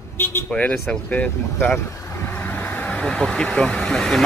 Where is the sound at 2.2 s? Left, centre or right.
Left.